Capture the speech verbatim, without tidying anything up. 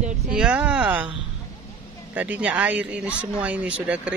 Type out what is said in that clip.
Ya, tadinya air ini semua ini sudah kering.